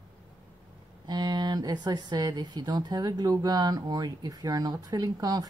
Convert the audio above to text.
And as I said, if you don't have a glue gun or if you're not feeling